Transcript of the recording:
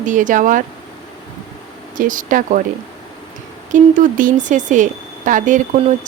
দিয়ে যাওয়ার চেষ্টা করে, কিন্তু দিন শেষে তাদের কোনো।